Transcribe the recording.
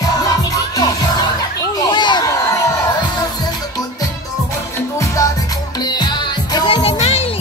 Un huevo. Eso es de Miley.